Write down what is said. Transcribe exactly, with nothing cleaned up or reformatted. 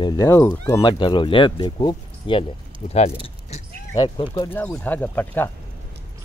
ले उसको मत डरो, ले बेवकूफ़, ये ले उठा ले, है खुद को ना उठा के पटका।